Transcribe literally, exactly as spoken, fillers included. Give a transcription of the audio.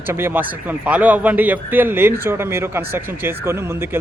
H M D A master plan follow అవ్వండి. FTL లేని చోట మీరు కన్స్ట్రక్షన్ చేసుకొని ముందుకు.